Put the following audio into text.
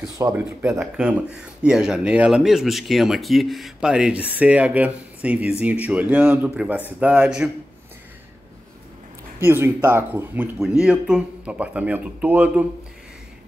Que sobra entre o pé da cama e a janela. Mesmo esquema aqui, parede cega, sem vizinho te olhando, privacidade. Piso em taco muito bonito, no apartamento todo.